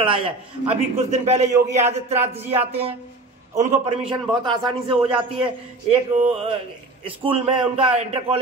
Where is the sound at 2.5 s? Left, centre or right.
Right.